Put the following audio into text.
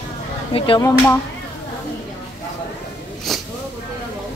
Người chỗ mò mò.